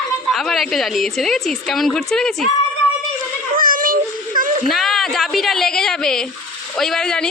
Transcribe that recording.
আবার একটা জ্বালিয়েছে, দেখেছিস কেমন ঘুরছে, দেখেছিস? না, যাবি না, লেগে যাবে। ওইবারে জানিস।